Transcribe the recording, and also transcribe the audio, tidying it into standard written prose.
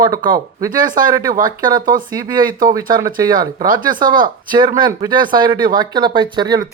కావు. విజయసాయిరెడ్డి వ్యాఖ్యలతో సిబిఐతో విచారణ చేయాలి. రాజ్యసభ చైర్మన్ విజయసాయిరెడ్డి వ్యాఖ్యలపై చర్యలు.